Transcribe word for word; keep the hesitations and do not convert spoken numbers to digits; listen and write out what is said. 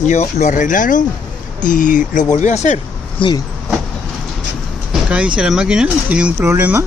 Yo lo arreglaron y lo volví a hacer. Miren, acá dice la máquina, tiene un problema.